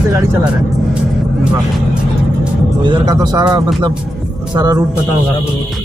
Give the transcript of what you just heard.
से गाड़ी चला रहा है। वाह। तो इधर का तो सारा मतलब सारा रूट पता होगा।